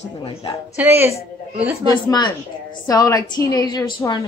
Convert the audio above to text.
Something like that. Today is, well, this month. This month. So like teenagers who are in